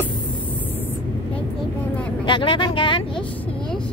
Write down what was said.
Nggak kelihatan kan? Yes.